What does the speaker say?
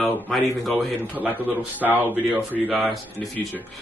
Might even go ahead and put like a little style video for you guys in the future.